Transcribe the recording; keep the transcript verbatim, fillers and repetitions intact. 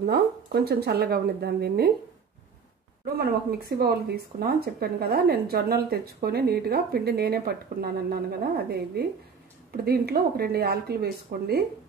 కొంచెం చల్లగా ఉండిద్దాం దీన్ని. ఇప్పుడు మనం ఒక మిక్సీ బౌల్ తీసుకున్నాం. చెప్పాను కదా నేను జొన్నలు తెచ్చుకొని నీట్గా పిండి నేనే పట్టుకున్నాను అన్నాను కదా, అదే ఇది. ఇప్పుడు దీంట్లో ఒక రెండు యాలకులు వేసుకోండి.